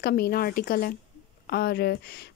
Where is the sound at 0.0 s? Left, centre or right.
Left.